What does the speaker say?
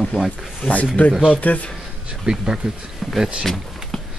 Like 5 It's a big liters. Bucket. It's a big bucket. Let's see.